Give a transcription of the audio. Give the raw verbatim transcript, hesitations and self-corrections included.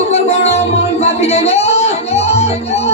ઉપર કોણ મરણ પાપી ગયો.